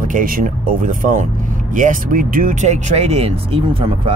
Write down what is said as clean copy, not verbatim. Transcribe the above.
Application over the phone. Yes, we do take trade-ins, even from across.